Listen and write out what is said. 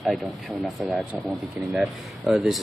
I don't have enough for that, so I won't be getting that. This